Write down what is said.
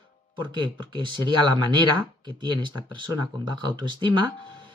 ¿Por qué? Porque sería la manera que tiene esta persona con baja autoestima.